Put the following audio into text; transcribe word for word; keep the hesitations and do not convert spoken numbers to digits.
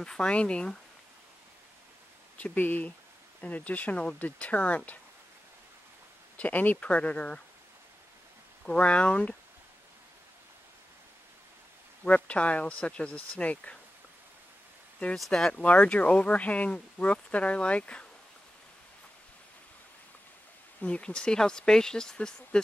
I'm finding to be an additional deterrent to any predator. Ground reptile such as a snake. There's that larger overhang roof that I like. And you can see how spacious this, this